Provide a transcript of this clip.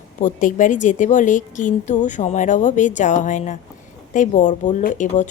প্রত্যেকবারই যেতে বলে, কিন্তু সময়ের অভাবে যাওয়া হয় না। তাই বর বলল এবছর।